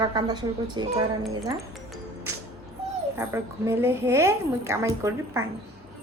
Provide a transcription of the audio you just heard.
কান্দা শুরু করছি, একবার নিয়ে যা, তারপর ঘুমেলে হে মুই কামাই করে পাই।